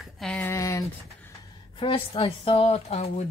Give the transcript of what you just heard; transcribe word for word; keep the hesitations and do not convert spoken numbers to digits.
And first I thought I would